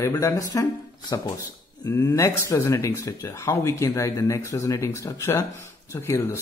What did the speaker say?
Able to understand? Suppose next resonating structure, how we can write the next resonating structure? So here is the